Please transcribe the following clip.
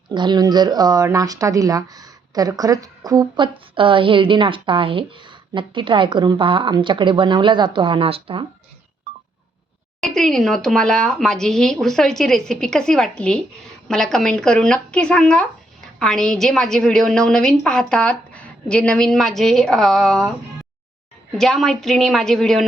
घालून जर नाश्ता दिला तर खरंच खूपच हेल्दी नाश्ता आहे. नक्की ट्राय करून पहा. आमच्याकडे बनवला जातो हा नाश्ता. मैत्रिणींनो, तुम्हाला माझी ही उसळची रेसिपी कशी वाटली मला कमेंट करून नक्की सांगा. आणि जे माझे व्हिडिओ नवनवीन पाहतात, जे नवीन माझे ज्या मैत्रिणी माझे व्हिडिओ.